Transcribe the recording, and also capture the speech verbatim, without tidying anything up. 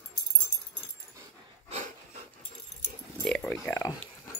There we go.